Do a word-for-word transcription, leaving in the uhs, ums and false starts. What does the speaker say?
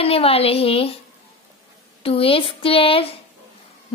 करने वाले हैं two a square.